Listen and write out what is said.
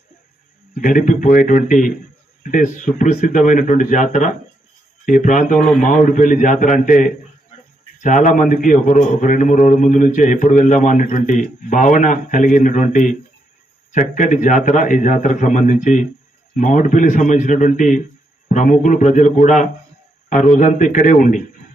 గడిపిపోయేటువంటి అంటే సుప్రసిద్ధమైనటువంటి జాతర. ఈ ప్రాంతంలో మామిడిపల్లి జాతర అంటే చాలామందికి ఒక 2-3 రోజుల ముందు నుంచే ఎప్పుడు వెళ్దామా అనేటువంటి భావన కలిగినటువంటి చక్కటి జాతర. ఈ జాతరకు సంబంధించి మామిడిపల్లికి సంబంధించినటువంటి ప్రముఖులు, ప్రజలు కూడా ఆ రోజంతా ఇక్కడే ఉండి.